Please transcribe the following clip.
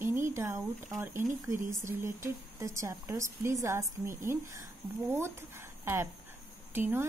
Any doubt or any queries related the chapters, please ask me in both app, Tinno